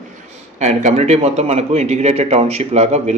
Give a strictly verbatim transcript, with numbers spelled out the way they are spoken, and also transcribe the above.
And community మొత్తం మనకు integrated township లాగా.